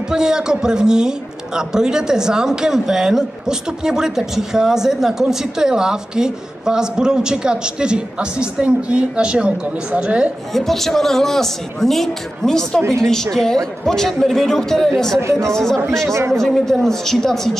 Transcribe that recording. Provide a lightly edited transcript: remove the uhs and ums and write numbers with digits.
Úplně jako první a projdete zámkem ven, postupně budete přicházet, na konci té lávky vás budou čekat 4 asistenti našeho komisaře. Je potřeba nahlásit nick, místo bydliště, počet medvědů, které nesete, ty si zapíše samozřejmě ten sčítací.